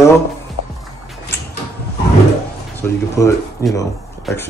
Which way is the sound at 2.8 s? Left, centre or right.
Centre.